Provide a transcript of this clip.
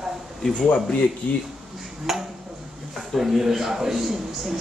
E vou abrir aqui a torneira já para ir.